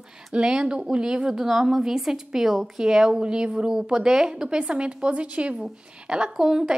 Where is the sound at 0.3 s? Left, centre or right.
Centre.